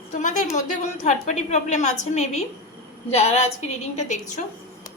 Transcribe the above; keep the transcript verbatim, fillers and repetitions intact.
তোমাদের মধ্যে কোনো third party problem আছে মেবি, যারা আজকে রিডিংটা দেখছো।